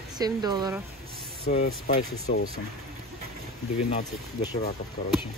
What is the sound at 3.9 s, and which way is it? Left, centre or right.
Speech, centre.